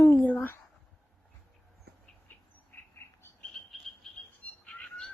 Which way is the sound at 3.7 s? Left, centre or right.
Centre.